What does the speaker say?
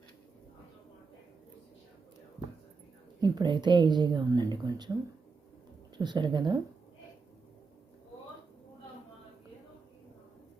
ఇప్పుడైతే ఈజీగా ఉందండి కొంచెం. చూసారు కదా.